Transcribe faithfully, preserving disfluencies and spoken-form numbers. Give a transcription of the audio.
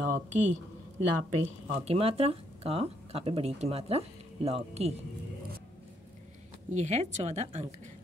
लौकी, ला पे औ की मात्रा, का, का पे बड़ी की मात्रा, लौकी। यह है चौदह अंक।